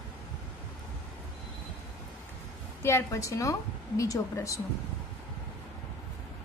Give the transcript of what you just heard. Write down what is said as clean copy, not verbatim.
ત્યાર પછીનો બીજો પ્રશ્ન.